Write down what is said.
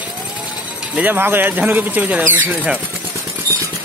ले जा भागो यार, जानू के पीछे पीछे ले जाओ।